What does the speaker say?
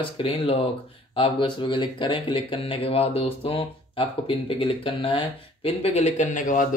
Screen lock, आपको इस पर क्लिक करें। क्लिक करने के बाद दोस्तों आपको पिन पे क्लिक करना है। पिन पे क्लिक करने के बाद।